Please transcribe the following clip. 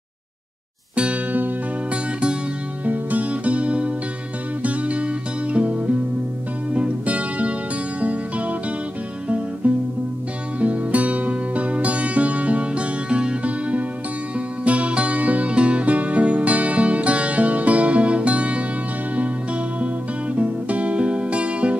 (no speech)